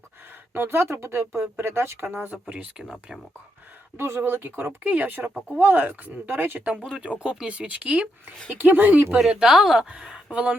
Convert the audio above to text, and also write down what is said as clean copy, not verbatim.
Ну, от завтра буде передачка на запорізький напрямок. Дуже великі коробки, я вчора пакувала. До речі, там будуть окопні свічки, які мені передала.